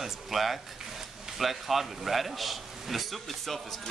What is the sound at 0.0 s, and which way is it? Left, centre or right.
A man's voice, centre.